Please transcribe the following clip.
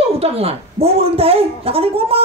Udah nga. Buweng tayo, nakali ko.